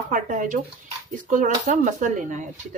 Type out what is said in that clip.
आटा है जो, इसको थोड़ा सा मसल लेना है अच्छी तरह।